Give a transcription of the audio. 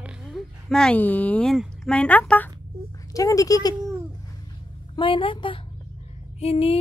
Main. Main apa? Jangan digigit. Main apa? Ini.